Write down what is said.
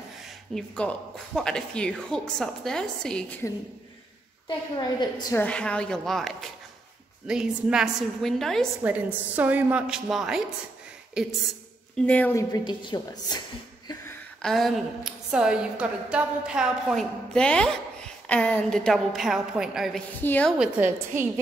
And you've got quite a few hooks up there so you can decorate it to how you like. These massive windows let in so much light, it's nearly ridiculous. So you've got a double power point there and a double power point over here with a TV.